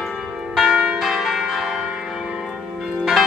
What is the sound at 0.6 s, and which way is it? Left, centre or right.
Church bell, right.